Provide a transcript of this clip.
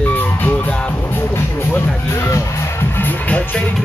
گودعبون بود و خونه های قدیمی ها.